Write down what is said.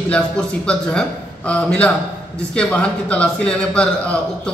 बिलासपुर सीपत जो है मिला, जिसके वाहन की तलाशी लेने पर उक्त